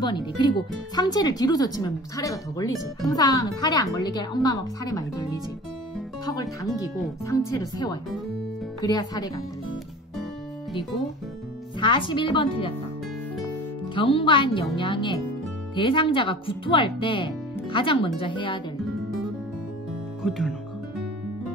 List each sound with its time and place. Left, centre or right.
0.0 s speech: centre
6.2 s speech: centre
11.8 s speech: centre
13.9 s speech: centre
20.2 s speech: centre